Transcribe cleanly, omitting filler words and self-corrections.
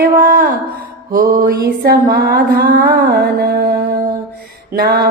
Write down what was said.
देवा होई समाधान. ना.